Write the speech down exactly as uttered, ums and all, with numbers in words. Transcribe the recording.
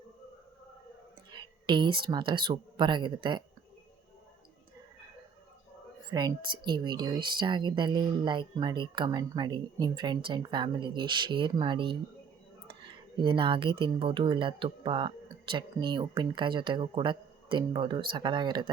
Taste ಮಾತ್ರ ಸೂಪರಾಗಿರುತ್ತೆ. Friends, ಈ video ಇಷ್ಟ ಆಗಿದ್ದಲ್ಲಿ ಲೈಕ್ ಮಾಡಿ, ಕಮೆಂಟ್ ಮಾಡಿ, ನಿಮ್ಮ ಫ್ರೆಂಡ್ಸ್ ಆ್ಯಂಡ್ ಫ್ಯಾಮಿಲಿಗೆ ಶೇರ್ ಮಾಡಿ. ಇದನ್ನು ಹಾಗೆ ತಿನ್ಬೋದು, ಇಲ್ಲ ತುಪ್ಪ, ಚಟ್ನಿ, ಉಪ್ಪಿನಕಾಯಿ ಜೊತೆಗೂ ಕೂಡ ತಿನ್ಬೋದು, ಸಖತ್ತಾಗಿರುತ್ತೆ.